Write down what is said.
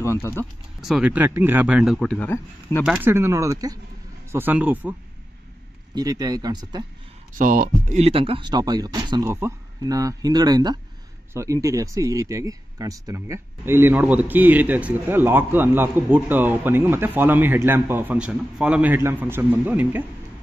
ಇರುವಂಥದ್ದು. So ರಿಟ್ರಾಕ್ಟಿಂಗ್ grab handle ಕೊಟ್ಟಿದ್ದಾರೆ. ಇನ್ನು ಬ್ಯಾಕ್ ಸೈಡಿಂದ ನೋಡೋದಕ್ಕೆ ಸೊ ಸನ್ ರೂಫು ಈ ರೀತಿಯಾಗಿ ಕಾಣಿಸುತ್ತೆ. ಸೊ ಇಲ್ಲಿ ತನಕ ಸ್ಟಾಪ್ ಆಗಿರುತ್ತೆ ಸನ್ ರೂಫು. ಇನ್ನು ಹಿಂದ್ಗಡೆಯಿಂದ ಸೊ ಇಂಟೀರಿಯರ್ಸ್ ಈ ರೀತಿಯಾಗಿ ಕಾಣಿಸುತ್ತೆ ನಮಗೆ. ಇಲ್ಲಿ ನೋಡ್ಬೋದು, ಕೀ ಈ ರೀತಿಯಾಗಿ ಸಿಗುತ್ತೆ. Lock, unlock, boot opening ಮತ್ತು follow me head lamp function. Follow me head lamp function ಬಂದು ನಿಮಗೆ.